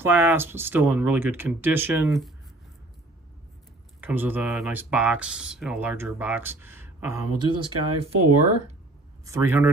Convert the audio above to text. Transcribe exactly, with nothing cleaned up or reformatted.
Clasp, still in really good condition. Comes with a nice box, you know, larger box. Um, we'll do this guy for three hundred.